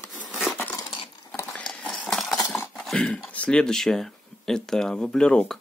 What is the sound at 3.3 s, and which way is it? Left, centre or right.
Speech, centre.